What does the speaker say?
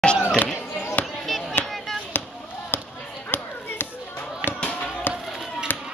Dang it.